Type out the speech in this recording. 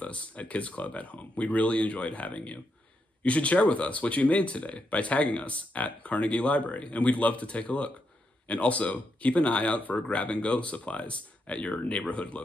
Us at Kids Club at Home. We really enjoyed having you. You should share with us what you made today by tagging us at Carnegie Library, and we'd love to take a look. And also, keep an eye out for grab-and-go supplies at your neighborhood.